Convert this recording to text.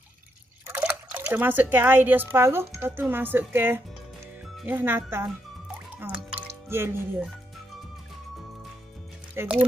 Kito masuk ke air dio separuh, lepah tu masuk ke, yo, nata. Ha, jelly dio. Kito guno.